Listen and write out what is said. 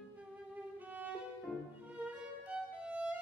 (no speech)